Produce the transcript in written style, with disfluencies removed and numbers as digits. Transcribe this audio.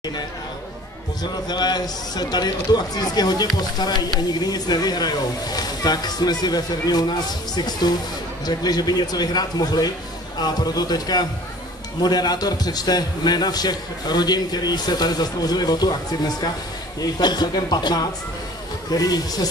Pořadatelé se tady o tu akci vždycky hodně postarají a nikdy nic nevyhrajou. Tak jsme si ve firmě u nás v Sixtu řekli, že by něco vyhrát mohli, a proto teďka moderátor přečte jména všech rodin, který se tady zasloužili o tu akci dneska. Je jich tady celkem 15, který se